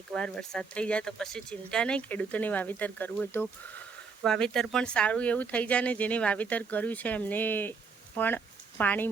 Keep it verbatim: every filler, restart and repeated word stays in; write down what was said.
એકવાર વરસાદ થઈ જાય તો પછી ચિંતા નહીં. ખેડૂતોને વાવેતર કરવું હોય તો વાવેતર પણ સારું એવું થઈ જાય ને જેને વાવેતર કર્યું છે એમને પણ પાણી.